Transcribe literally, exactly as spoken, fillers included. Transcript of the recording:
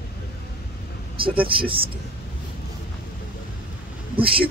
Przede wszystkim musimy